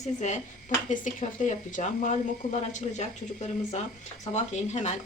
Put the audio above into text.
Size patatesli köfte yapacağım. Malum okullar açılacak, çocuklarımıza sabahleyin hemen.